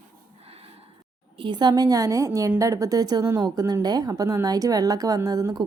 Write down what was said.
ഈ സമയം ഞാൻ ഞണ്ട് അടുപ്പത്ത് വെച്ചൊന്ന് നോക്കുന്നുണ്ട്. അപ്പോൾ നന്നായിട്ട് വെള്ളമൊക്കെ വന്നതൊന്ന്.